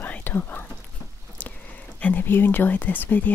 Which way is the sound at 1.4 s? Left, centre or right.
Left.